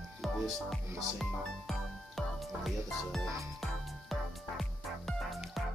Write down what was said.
Do this on the same, on the other side.